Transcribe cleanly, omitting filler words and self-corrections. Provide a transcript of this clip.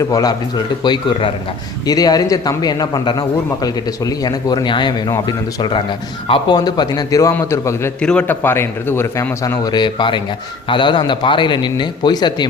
போல அப்படின்னு சொல்லிட்டு பொய் கூறுறாருங்க. இதை அறிஞ்ச தம்பி என்ன பண்ணுறாருன்னா ஊர் மக்கள் கிட்ட சொல்லி எனக்கு ஒரு நியாயம் வேணும் அப்படின்னு வந்து சொல்கிறாங்க. அப்போ வந்து பார்த்தீங்கன்னா திருவாமத்தூர் பகுதியில் திருவட்டப்பாறைன்றது ஒரு ஃபேமஸான ஒரு பாறைங்க. அதாவது அந்த பாறையில் நின்று பொய் சத்தியம்